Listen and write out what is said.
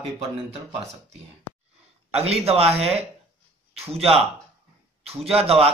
पर नियंत्रण पा सकती हैं। अगली दवा है थूजा। थूजा दवा।